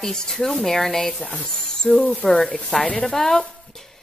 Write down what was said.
These two marinades that I'm super excited about.